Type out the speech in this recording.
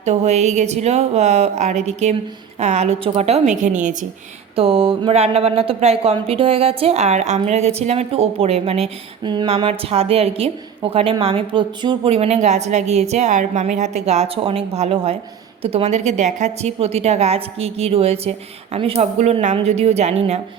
তো হয়েই গেছিলো। আর এদিকে আলুর চোখাটাও মেখে নিয়েছি। তো রান্নাবান্না তো প্রায় কমপ্লিট হয়ে গেছে। আর আমরা গেছিলাম একটু ওপরে, মানে মামার ছাদে আর কি। ওখানে মামি প্রচুর পরিমাণে গাছ লাগিয়েছে, আর মামির হাতে গাছও অনেক ভালো হয়। তো তোমাদেরকে দেখাচ্ছি প্রতিটা গাছ কি কি রয়েছে। আমি সবগুলোর নাম যদিও জানি না।